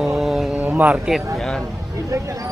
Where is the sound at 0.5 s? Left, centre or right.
Right.